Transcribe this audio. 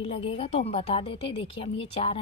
लगेगा तो हम बता देते। देखिए हम ये 4